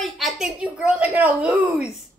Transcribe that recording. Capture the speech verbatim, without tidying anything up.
I think you girls are gonna lose.